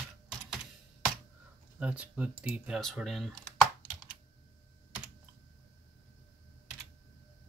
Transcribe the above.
Let's put the password in.